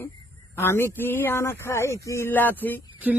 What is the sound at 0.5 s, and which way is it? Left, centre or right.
Speech, left.